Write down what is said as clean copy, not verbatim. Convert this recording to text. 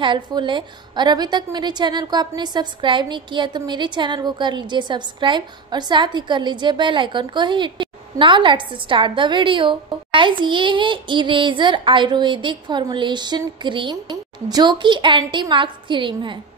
Helpful है। और अभी तक मेरे चैनल को आपने सब्सक्राइब नहीं किया तो मेरे चैनल को कर लीजिए सब्सक्राइब और साथ ही कर लीजिए बेल आइकन को hit. Now let's start the video. Guys, ये है eraser Ayurvedic formulation cream जो कि anti marks cream है।